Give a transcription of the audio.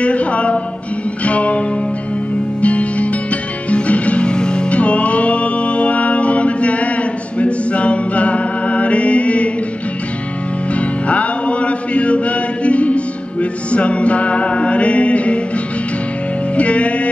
Hot and cold. Oh, I wanna dance with somebody. I wanna feel the heat with somebody. Yeah.